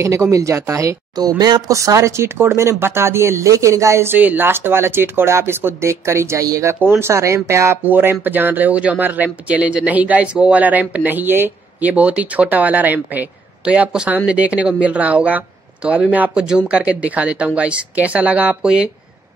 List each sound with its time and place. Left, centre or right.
0.0 s speech: right
1.1 s speech: right
1.7 s speech: right
4.2 s speech: right
6.4 s speech: right
6.7 s speech: right
7.8 s speech: right